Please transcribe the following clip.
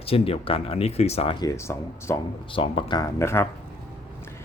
เช่นเดียวกัน อันนี้คือสาเหตุ2ประการนะครับ